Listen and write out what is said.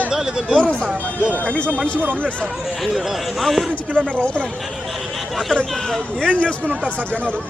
దూరం సార్, కనీసం మనిషి కూడా ఉండలేదు సార్. మా ఊరి నుంచి కిలోమీటర్ అవతల ఉంది. అక్కడ ఏం చేసుకుని ఉంటారు సార్ జనాలు?